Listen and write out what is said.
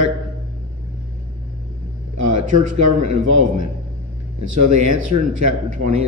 Church government involvement. And so the answer in chapter 20.